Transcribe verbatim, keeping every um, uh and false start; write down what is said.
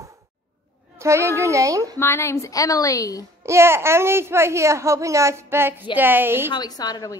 Tell you your name? My name's Emily. Yeah, Emily's right here helping us backstage. Yes. And how excited are we?